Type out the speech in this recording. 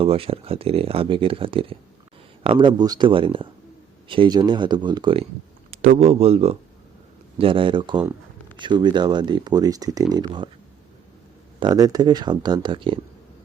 ভালোবাসার খাতিরে, আবেগের খাতিরে। আমরা বুঝতে পারি না, সেই জন্যে হয়তো ভুল করি। তবুও বলবো, যারা এরকম সুবিধাবাদী, পরিস্থিতি নির্ভর, তাদের থেকে সাবধান থাকিয়েন।